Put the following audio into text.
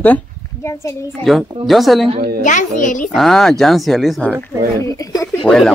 ¿Usted? Yancy Elizabeth. Jocelyn. Yancy Elizabeth. Ah, Yancy Elizabeth. Fue la